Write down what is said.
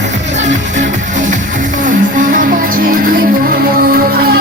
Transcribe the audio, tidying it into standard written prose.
Сана пачӗ.